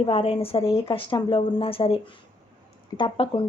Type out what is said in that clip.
వారైనా సరే, ఏ కష్టంలో ఉన్నా సరే తప్పకుండా.